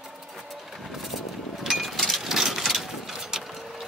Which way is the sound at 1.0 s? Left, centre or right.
Centre.